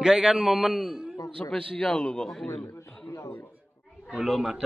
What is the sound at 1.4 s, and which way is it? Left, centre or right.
Speech, centre.